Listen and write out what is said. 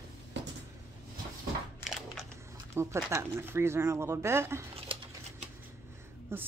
We'll put that in the freezer in a little bit. Let's